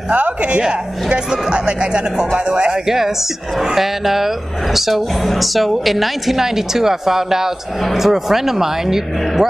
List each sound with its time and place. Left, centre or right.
0.1 s speech: right
0.6 s a man's voice: right
3.5 s speech: centre